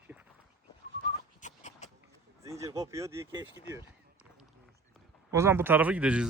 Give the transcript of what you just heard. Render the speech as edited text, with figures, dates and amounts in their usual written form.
Zincir kopuyor diye keş gidiyor. O zaman bu tarafa gideceğiz.